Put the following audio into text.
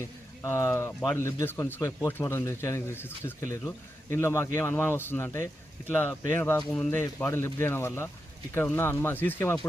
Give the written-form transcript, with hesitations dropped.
బాడీని లిఫ్ట్ చేసుకొని తీసుకుపోయి పోస్ట్ మార్టం చేయడానికి తీసుకెళ్ళారు. దీనిలో మాకు ఏం అనుమానం వస్తుందంటే, ఇట్లా పేరు రాకముందే బాడీని లిఫ్ట్ చేయడం వల్ల ఇక్కడ ఉన్న అనుమానం సీసీ కెమెరా.